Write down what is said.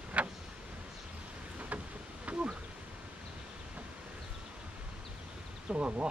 It's a long walk.